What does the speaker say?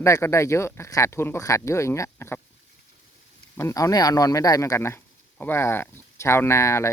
ได้ก็ได้เยอะ ถ้าขาดทุนก็ขาดเยอะอย่างเงี้ยนะครับ มันเอาแน่เอานอนไม่ได้เหมือนกันนะ เพราะว่าชาวนาอะไร